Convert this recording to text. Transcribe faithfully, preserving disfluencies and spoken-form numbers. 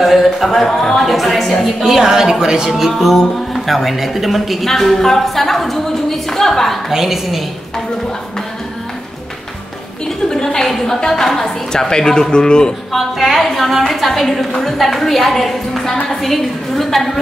Apa? Oh, decoration gitu. Iya, decoration gitu. Nah, Wenda itu demen kayak gitu. Nah, kalau ke sana ujung-ujungnya situ apa? Nah, ini sini. Allahu Akbar. Ini tuh bener kayak di hotel, tau gak sih? Capek duduk dulu. Hotel, ini orang capek duduk dulu, ntar dulu ya, dari ujung sana ke sini duduk dulu, ntar dulu.